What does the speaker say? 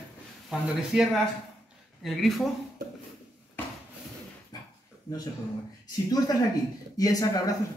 Cuando le cierras el grifo, no se puede mover. Si tú estás aquí y él saca el brazo,